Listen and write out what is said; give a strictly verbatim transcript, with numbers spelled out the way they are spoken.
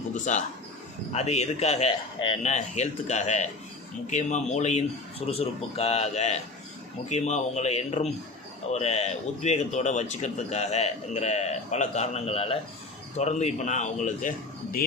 புதுசாக. அது எதுக்காக என்ன, ஹெல்த்துக்காக, முக்கியமாக மூளையின் சுறுசுறுப்புக்காக, முக்கியமாக உங்களை என்றும் ஒரு உத்வேகத்தோடு வச்சுக்கிறதுக்காகங்கிற பல காரணங்களால் தொடர்ந்து இப்போ நான் உங்களுக்கு.